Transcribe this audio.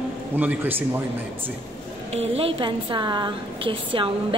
Uno di questi nuovi mezzi. E lei pensa che sia un